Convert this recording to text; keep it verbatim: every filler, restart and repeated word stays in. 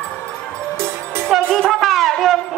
第二通道连。